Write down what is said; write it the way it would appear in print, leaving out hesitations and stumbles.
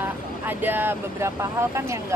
Ada beberapa hal kan yang nggak